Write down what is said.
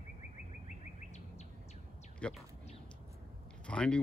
Yep. Finding